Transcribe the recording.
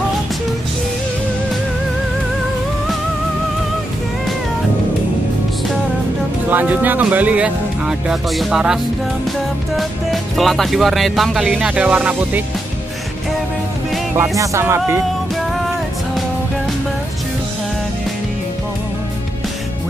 Selanjutnya kembali guys, ada Toyota Rush. Setelah tadi warna hitam, kali ini ada warna putih. Platnya sama B.